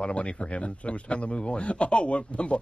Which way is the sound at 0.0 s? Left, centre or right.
Left.